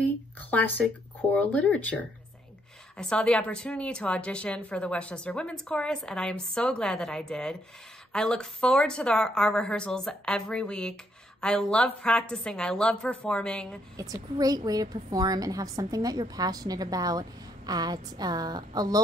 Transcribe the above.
Classic choral literature. I saw the opportunity to audition for the Westchester Women's Chorus, and I am so glad that I did. I look forward to our rehearsals every week. I love practicing. I love performing. It's a great way to perform and have something that you're passionate about at a low